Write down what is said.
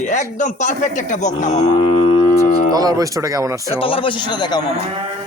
একদম পারফেক্ট একটা বকনা মামা। তলার বৈশিষ্ট্যটা কেমন আসছে? এটা তলার বৈশিষ্ট্যটা দেখাও মামা।